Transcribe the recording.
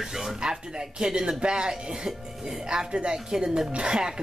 After that kid in the back. After that kid in the back.